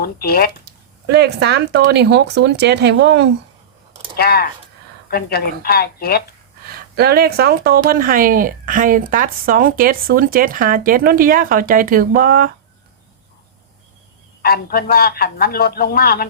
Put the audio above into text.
07 เลขสามตัวนี่607ให้วง จ้าเพิ่นก็เล่นท้าย7 แล้วเลขสองตัวเพิ่นให้ตัด270757นนทิยาเข้าใจถูกบ่ อันเพิ่นว่าคันมันลดลงมามัน